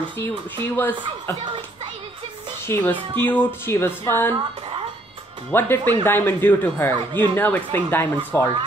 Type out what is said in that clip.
She was cute, she was fun. What did Pink Diamond do to her? You know it's Pink Diamond's fault.